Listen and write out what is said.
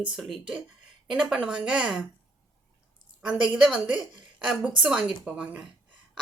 சொல்லிட்டு என்ன பண்ணுவாங்க, அந்த இதை வந்து புக்ஸு வாங்கிட்டு போவாங்க.